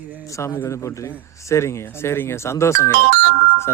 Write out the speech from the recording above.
சாமிக்கு வந்து போட்டுருங்க. சரிங்க, சரிங்க, சந்தோஷங்க.